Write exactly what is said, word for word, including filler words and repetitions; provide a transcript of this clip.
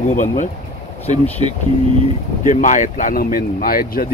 Konprann mwen? Se misye ki gen mayèt la nan men, mayèt Jean.